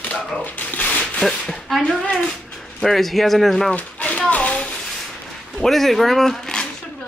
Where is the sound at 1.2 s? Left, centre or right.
Centre.